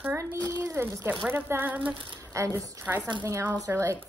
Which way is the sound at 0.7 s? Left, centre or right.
Right.